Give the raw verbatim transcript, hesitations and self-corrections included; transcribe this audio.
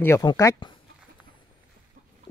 Nhiều phong cách.